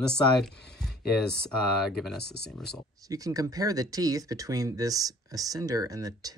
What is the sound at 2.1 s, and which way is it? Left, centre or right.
Speech, left.